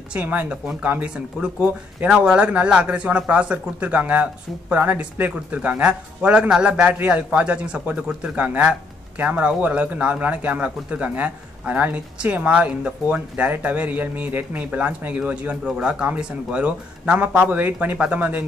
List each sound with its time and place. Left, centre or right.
0.1 s speech: right
1.1 s speech: centre